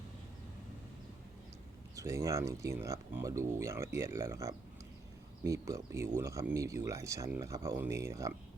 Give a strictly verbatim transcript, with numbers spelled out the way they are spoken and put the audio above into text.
สวยงามจริงๆนะครับ ผมมาดูอย่างละเอียดแล้วนะครับ มีเปลือกผิวนะครับ มีผิวหลายชั้นนะครับ พระองค์นี้นะครับ